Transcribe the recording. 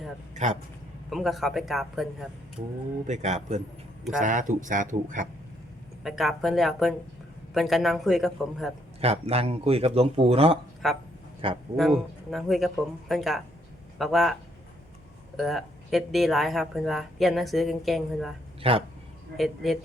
ครับ ครับ ผมก็เข้าไปกราบเพิ่นครับ โอ้ไปกราบเพิ่นอุสาธุสาธุครับ ไปกราบเพิ่นแล้วเพิ่นก็นั่งคุยกับผมครับ ครับนั่งคุยกับหลวงปู่เนาะ ครับ ครับโอ้ นั่งคุยกับผม เพิ่นก็บอกว่า เฮ็ดดีหลายครับ เพิ่นว่าเรียนหนังสือเก่งๆเพิ่นว่า ครับ เฮ็ด